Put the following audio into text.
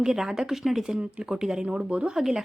ನಿಮಗೆ ರಾಧಾಕೃಷ್ಣ ಡಿಸೈನ್ ಕೊಟ್ಟಿದ್ದಾರೆ, ನೋಡಬಹುದು. ಹಾಗೆ.